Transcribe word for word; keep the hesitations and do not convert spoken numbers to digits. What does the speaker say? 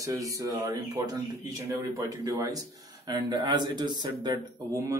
Are important, each and every poetic device, and as it is said that a woman.